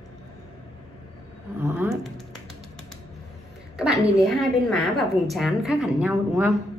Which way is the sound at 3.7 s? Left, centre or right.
Centre.